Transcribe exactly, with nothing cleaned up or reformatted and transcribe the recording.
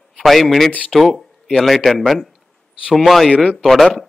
Five minutes to enlightenment, சும்மா இரு தொடர்.